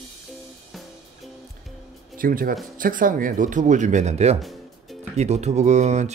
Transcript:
지금 제가 책상 위에 노트북을 준비했는데요. 이 노트북은